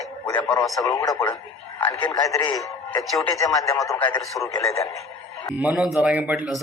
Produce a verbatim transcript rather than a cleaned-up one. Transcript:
उद्या परवा सगळं उघडं पडेल. आणखीन काहीतरी त्या चिवटेच्या माध्यमातून काहीतरी सुरू केलंय त्यांनी. मनोज जरांगे पाटील असं.